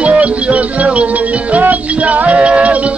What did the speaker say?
(no speech)